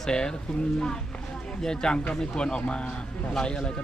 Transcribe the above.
แสคุณ ยายจังก็ไม่ควรออกมาไลฟ์อะไรก็